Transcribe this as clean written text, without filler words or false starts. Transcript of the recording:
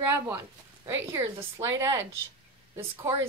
Grab one. Right here, the slight edge. This core.